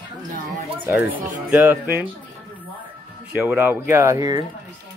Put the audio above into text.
There's the stuffing. Show what all we got here.